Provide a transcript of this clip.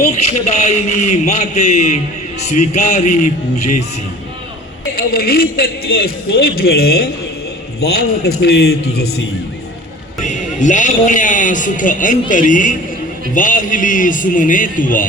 मोक्षदायिनी माते स्वीकारी पूजेसी. अवनी तत्व सोज्वळ वाहतसे तुझसी. लाभण्या सुख अंतरी वाहिली सुमने तुवा.